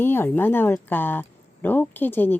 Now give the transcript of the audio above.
얼마 나올까? 이렇게 재니까.